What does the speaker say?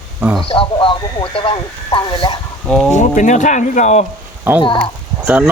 อ่า จะออกบ่ออกบ่ฮู้แต่ว่าสั่งไว้แล้ว โอ้ โอ้เป็นแนวทางที่เรา เอา ค่ะ แต่